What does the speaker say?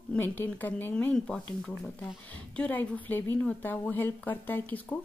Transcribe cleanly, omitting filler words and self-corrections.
Maintain करने में important role होता है। जो राइबोफ्लेविन होता है वो हेल्प करता है किसको?